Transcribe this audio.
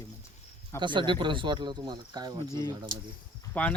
म्हणजे आपल्या कसा डिफरन्स वाटला तुम्हाला? काय वाटलं झाडामध्ये? पान.